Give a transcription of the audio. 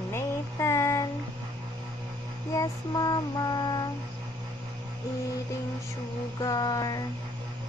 Nathan. Yes, Mama. Eating sugar.